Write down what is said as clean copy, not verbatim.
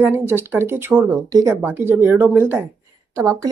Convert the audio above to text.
नहीं, जस्ट करके छोड़ दो, ठीक है। बाकी जब एयरड्रॉप मिलता है तब आपके लिए।